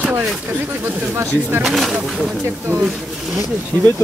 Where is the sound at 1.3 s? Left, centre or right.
Right.